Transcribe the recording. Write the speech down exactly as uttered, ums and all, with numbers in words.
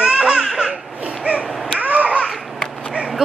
Konti.